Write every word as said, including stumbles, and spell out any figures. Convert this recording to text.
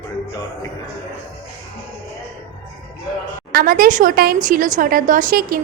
করে যাওয়ার থেকে। আমাদের শো টাইম ছিল ছটা দশে, কিন্তু।